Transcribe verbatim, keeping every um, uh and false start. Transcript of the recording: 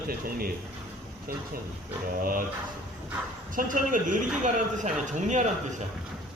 천천히 정리. 천천히. 그렇지. 천천히가 느리게 가라는 뜻이 아니야. 정리하라는 뜻이야.